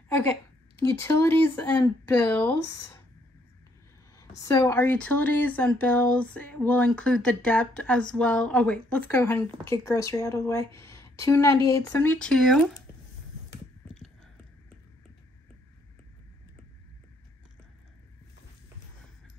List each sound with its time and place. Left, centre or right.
0.1 s a woman's voice: centre
4.2 s speech: centre